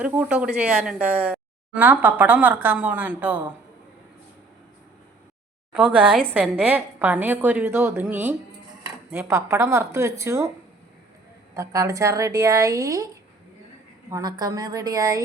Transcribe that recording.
ഒരു കൂട്ടം കൂടി ചെയ്യാനുണ്ട്. എന്നാൽ പപ്പടം വറക്കാൻ പോണം കേട്ടോ. അപ്പോൾ ഗായ്സ്, എന്റെ പണിയൊക്കെ ഒരുവിധം ഒതുങ്ങി. പപ്പടം വറുത്ത് വെച്ചു, തക്കാളി ചാറ് റെഡിയായി, ഉണക്കമീൻ റെഡിയായി.